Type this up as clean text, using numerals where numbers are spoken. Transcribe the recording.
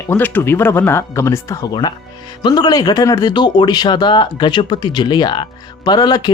ಒಂದಷ್ಟು ವಿವರವನ್ನ ಗಮನಿಸ್ತಾ ಹೋಗೋಣ. ಬಂಧುಗಳೇ, ಘಟನೆ ನಡೆದಿದ್ದು ಒಡಿಶಾದ ಗಜಪತಿ ಜಿಲ್ಲೆಯ.